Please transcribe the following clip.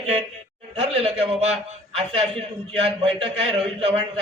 ठरलेलं की बाबा अशी अशी तुमची आज बैठक आहे, रवी चव्हाण.